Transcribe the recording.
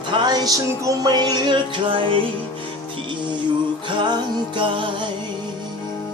ท้ายฉันก็ไม่เหลือใคร ที่อยู่ข้างกาย